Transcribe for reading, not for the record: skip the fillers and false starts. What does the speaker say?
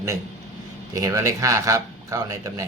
1 จะเห็นว่าเลข 5 ครับ เข้าในตำแหน่ง